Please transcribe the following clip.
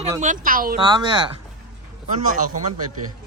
เหมือนเต่า หาแม่ มันบ่เอาของมันไปติ